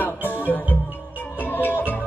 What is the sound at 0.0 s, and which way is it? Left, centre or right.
Music, left.